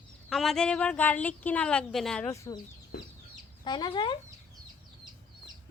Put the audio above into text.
আমাদের এবার গার্লিক কিনা লাগবে না, রসুন, তাই না জায়েন?